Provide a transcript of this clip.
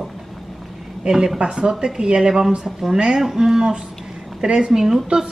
El epazote que ya le vamos a poner unos 3 minutos.